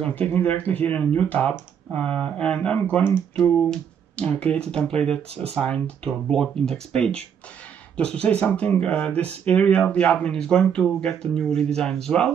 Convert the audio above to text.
Going to take me directly here in a new tab, and I'm going to create a template that's assigned to a blog index page. Just to say something, this area of the admin is going to get a new redesign as well.